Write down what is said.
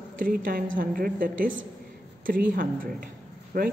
3 times 100, that is 300, right?